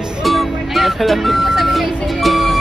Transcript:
Malamig.